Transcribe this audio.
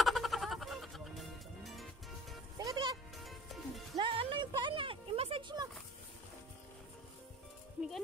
Teka, teka. Na ano yung paa na? I-massage mo.